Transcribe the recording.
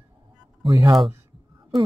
We have.